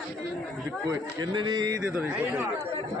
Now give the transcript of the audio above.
ಇದು ಎಣ್ಣೆನೇ.